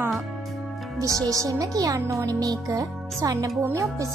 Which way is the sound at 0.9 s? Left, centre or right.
Right.